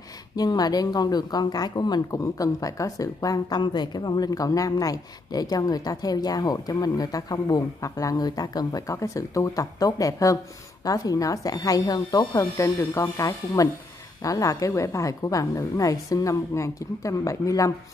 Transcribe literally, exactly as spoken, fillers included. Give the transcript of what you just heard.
Nhưng mà trên con đường con cái của mình cũng cần phải có sự quan tâm về cái vong linh cậu nam này để cho người ta theo gia hộ cho mình, người ta không buồn, hoặc là người ta cần phải có cái sự tu tập tốt đẹp hơn. Đó thì nó sẽ hay hơn, tốt hơn trên đường con cái của mình. Đó là cái quẻ bài của bạn nữ này sinh năm một nghìn chín trăm bảy mươi lăm.